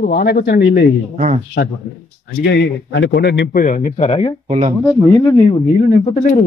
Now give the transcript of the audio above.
వానకు వచ్చిన నీళ్ళే ఇవి. అంటే కొండ నింపుతారా ఇక? నీళ్ళు నింపుతలేరు.